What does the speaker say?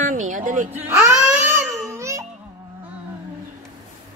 Mami. O, dali.